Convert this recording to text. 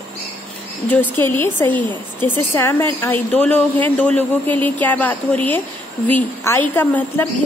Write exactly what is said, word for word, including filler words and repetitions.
जो इसके लिए सही है। जैसे Sam and I, दो लोग हैं, दो लोगों के लिए क्या बात हो रही है, वी। आई का मतलब ये।